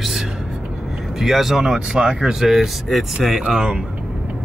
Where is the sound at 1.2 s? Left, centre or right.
Centre.